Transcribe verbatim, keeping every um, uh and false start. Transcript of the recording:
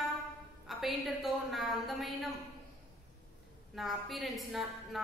ఆ పెయింటర్తో నా అందమైన నా అపీరెన్స్, నా నా.